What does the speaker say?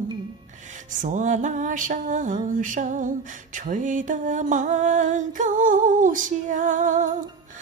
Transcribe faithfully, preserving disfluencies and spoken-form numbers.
唢呐声声吹得满沟响。